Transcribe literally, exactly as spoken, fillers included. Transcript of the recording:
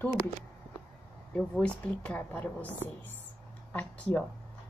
YouTube, eu vou explicar para vocês. Aqui, ó.